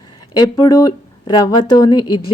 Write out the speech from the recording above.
ఎప్పుడు రవ్వతోని ఇడ్లీ.